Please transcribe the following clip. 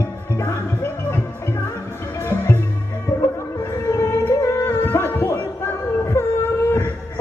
ไม่ได้ ข้าชั่ว ฟังคำ